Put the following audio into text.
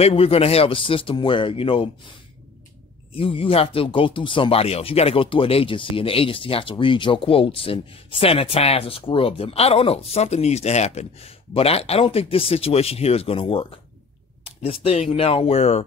Maybe we're going to have a system where, you know, you have to go through somebody else. You got to go through an agency, and the agency has to read your quotes and sanitize and scrub them. I don't know. Something needs to happen. But I don't think this situation here is going to work. This thing now where